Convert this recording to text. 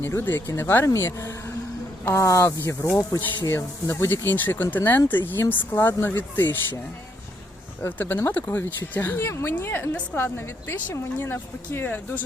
Люди, які не в армії, а в Європу чи на будь-який інший континент, їм складно від тиші. В тебе нема такого відчуття? Ні, мені не складно від тиші, мені навпаки дуже.